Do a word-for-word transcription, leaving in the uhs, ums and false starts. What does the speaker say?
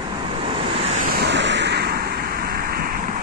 (no speech)